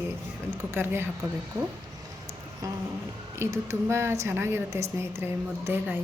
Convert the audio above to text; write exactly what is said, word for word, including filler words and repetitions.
ಒಂದು ಕುಕ್ಕರ್ಗೆ ಹಾಕ್ಕೋಬೇಕು. ಇದು ತುಂಬ ಚೆನ್ನಾಗಿರುತ್ತೆ ಸ್ನೇಹಿತರೆ, ಮುದ್ದೆಗಾಯಿತು.